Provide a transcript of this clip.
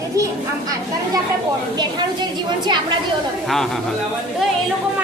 તેથી આમ અત્યારે જે આપણે બેઠાડું જે જીવન છે આપણાથી અલગ. હા હા હા તો એ લોકો.